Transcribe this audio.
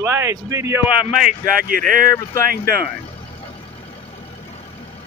Last video I make, I get everything done.